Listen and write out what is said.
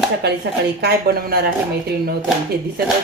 सकाळी सकाळी काय बनवणार आहे मैत्रिणींनो, तर इथे दिसतच.